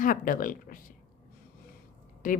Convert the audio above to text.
Half double crochet.